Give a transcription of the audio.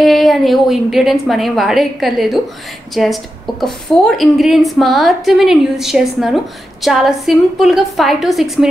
అని ఓ ఇంగ్రీడియంట్స్ మనం ఏం వాడేక్కర్లేదు. జస్ట్ ఒక 4 ఇంగ్రీడియంట్స్ మాత్రమే నేను యూజ్ చేస్తున్నాను. చాలా సింపుల్గా 5 to 6 minutes.